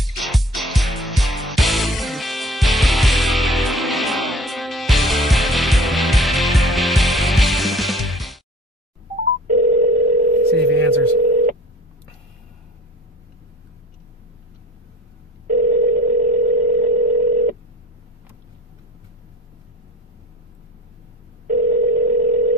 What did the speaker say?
See if he answers.